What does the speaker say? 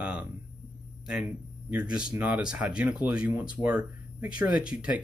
and you're just not as hygienical as you once were, make sure that you take